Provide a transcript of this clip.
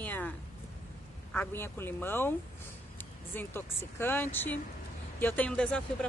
Aguinha com limão, desintoxicante. E eu tenho um desafio para